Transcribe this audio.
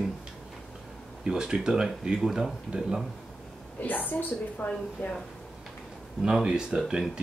It was treated, right? Did you go down that lump? It seems to be fine, yeah. Now is the 20.